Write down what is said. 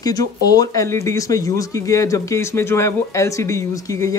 कि जो all LED इसमें यूज की गई है, जबकि इसमें जो है वो LCD use की गई है।